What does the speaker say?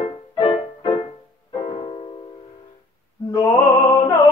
No, no.